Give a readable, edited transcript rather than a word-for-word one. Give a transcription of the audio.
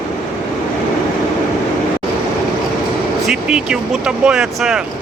Ці піки в бутобоя — це.